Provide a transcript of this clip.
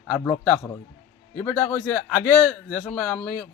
আর ব্লকটা করো। এই বেটা কইছে আগে যে সময় আমি।